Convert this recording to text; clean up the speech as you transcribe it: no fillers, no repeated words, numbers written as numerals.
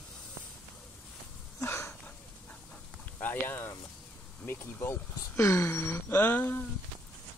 I am Mickey Bolt.